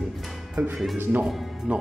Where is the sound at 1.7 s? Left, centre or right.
Right.